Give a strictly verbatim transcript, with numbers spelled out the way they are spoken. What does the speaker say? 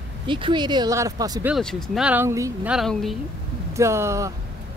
He created a lot of possibilities, not only not only the.